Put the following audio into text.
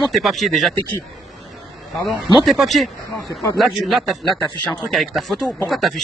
Monte tes papiers déjà, t'es qui? Pardon? Monte tes papiers. Non, c'est pas Là, t'affiches un truc avec ta photo. Pourquoi t'affiches?